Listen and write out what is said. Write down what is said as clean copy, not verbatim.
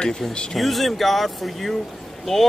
Give him strength. Use him, God, for you. Lord.